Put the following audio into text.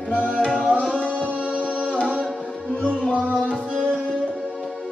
नुमा से।